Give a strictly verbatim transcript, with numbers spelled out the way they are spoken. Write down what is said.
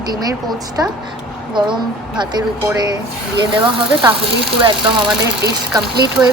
ডিমের পোচটা গরম ভাতের উপরে দিয়ে দেওয়া হবে, তাহলেই পুরো একদম আমাদের ডিশ কমপ্লিট হয়ে।